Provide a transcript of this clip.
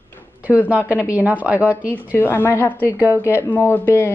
Two is not going to be enough. I got these two. I might have to go get more bins.